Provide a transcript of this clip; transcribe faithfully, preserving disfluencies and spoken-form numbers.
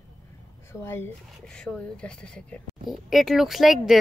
So I'll show you just a second. It looks like this.